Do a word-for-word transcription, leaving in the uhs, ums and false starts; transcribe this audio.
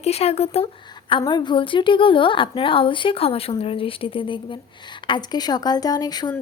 স্বাগতম। আমার ভুল ত্রুটিগুলো আপনারা অবশ্যই ক্ষমা সুন্দর দৃষ্টিতে দেখবেন। আজকে সকালটা অনেক সুন্দর।